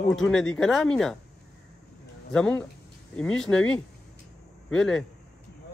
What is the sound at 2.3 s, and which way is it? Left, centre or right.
Speech, centre.